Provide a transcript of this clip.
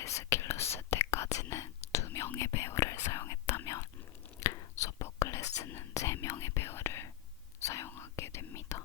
에스킬루스 때까지는 2명의 배우를 사용했다면 소포클레스는 3명의 배우를 사용하게 됩니다.